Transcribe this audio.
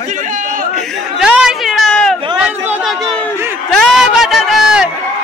Jai Shri Ram, Jai Mata.